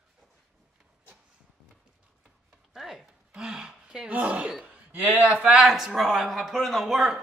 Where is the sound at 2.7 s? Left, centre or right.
Centre.